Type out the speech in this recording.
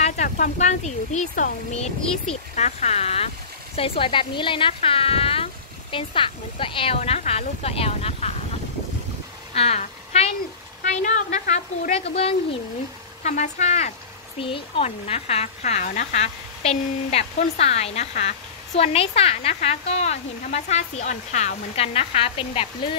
จากความกว้างจะอยู่ที่2เมตร20นะคะ สวยๆแบบนี้เลยนะคะ เป็นสระเหมือนตัว L นะคะ รูปตัว L นะคะ ภายนอกนะคะ ปูด้วยกระเบื้องหินธรรมชาติสีอ่อนนะคะ ขาวนะคะ เป็นแบบพ่นทรายนะคะ ส่วนในสระนะคะ ก็หินธรรมชาติสีอ่อนขาวเหมือนกันนะคะ เป็นแบบลื่น